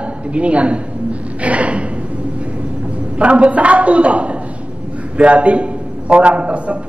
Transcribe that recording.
Begini kan. Rambut satu toh. Berarti orang tersebut.